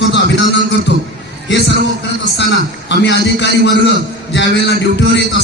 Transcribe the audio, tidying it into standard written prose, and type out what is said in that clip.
करतो, अभिनंदन करतो. हे सर्व करत असताना आम्ही अधिकारी वर्ग ज्या वेळेला ड्युटीवर येत.